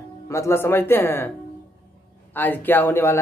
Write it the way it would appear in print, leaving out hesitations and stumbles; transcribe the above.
मतलब समझते हैं आज क्या होने वाला।